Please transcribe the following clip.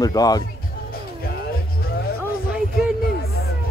Dog. Oh my goodness.